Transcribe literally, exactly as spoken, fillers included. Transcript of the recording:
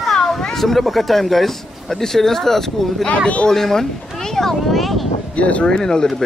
Some of the back of time, guys. At this year they start school, people get old, man. Yeah, it's raining a little bit.